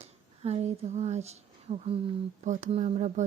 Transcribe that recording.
আর এই দেখো আজ প্রথমে আমরা।